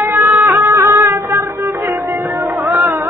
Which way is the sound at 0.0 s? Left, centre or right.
Right.